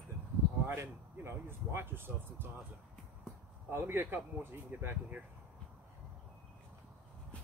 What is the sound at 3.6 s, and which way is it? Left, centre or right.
Speech, right.